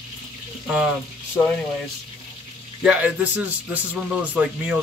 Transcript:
So anyways, yeah, this is one of those like meals.